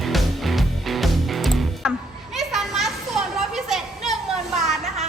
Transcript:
นิสสันมาร์ชส่วนลดพิเศษ 10,000 บาทนะคะ